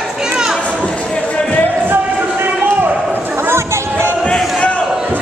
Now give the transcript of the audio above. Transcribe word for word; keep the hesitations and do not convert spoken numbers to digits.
Come on, Nathan.